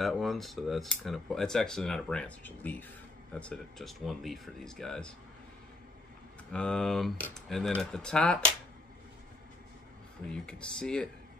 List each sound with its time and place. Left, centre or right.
0.0 s speech: centre
6.5 s speech: centre
10.3 s speech: centre